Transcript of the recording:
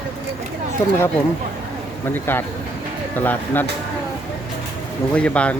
ชมนะครับผม บรรยากาศ ตลาดนัด โรงพยาบาล